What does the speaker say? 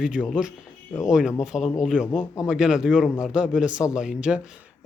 Video olur. Oynama falan oluyor mu? Ama genelde yorumlarda böyle sallayınca.